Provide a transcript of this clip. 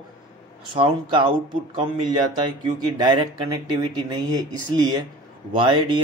Sound का output कम मिल जाता है क्योंकि डायरेक्ट कनेक्टिविटी नहीं है, इसलिए वायर्ड।